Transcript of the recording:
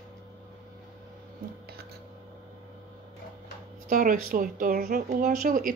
Вот так. Второй слой тоже уложила. И